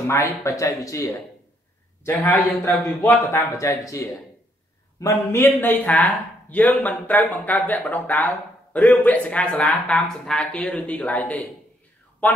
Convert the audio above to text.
សម័យបច្ចេកវិទ្យាអញ្ចឹងហើយយើងត្រូវវិវត្តទៅតាមបច្ចេកវិទ្យាមិនមានន័យថាយើងមិនត្រូវបង្កើតវគ្គបណ្ដុះបណ្ដាលឬវគ្គសិក្ខាសាលាតាមសណ្ឋាគារឬទីកន្លែងទេ។